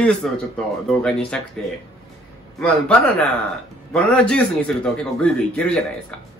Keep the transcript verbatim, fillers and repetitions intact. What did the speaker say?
ジュースをちょっと動画にしたくて、まあバナナ、バナナジュースにすると結構グイグイいけるじゃないですか。